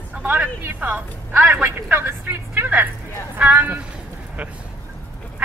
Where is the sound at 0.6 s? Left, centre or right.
Right.